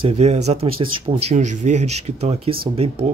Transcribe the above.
Você vê exatamente nesses pontinhos verdes que estão aqui, são bem poucos.